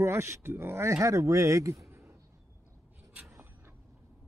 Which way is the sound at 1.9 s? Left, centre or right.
Right.